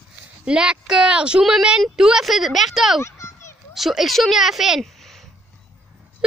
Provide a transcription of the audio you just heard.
Lekker. Zoom hem in. Doe even, Berto. Zo, ik zoom jou even in.